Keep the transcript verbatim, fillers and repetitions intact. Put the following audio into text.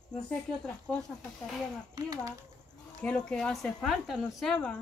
No sé qué otras cosas faltarían aquí, va. Qué es lo que hace falta, no sé, va.